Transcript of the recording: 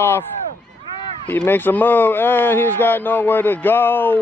Off. He makes a move, and he's got nowhere to go.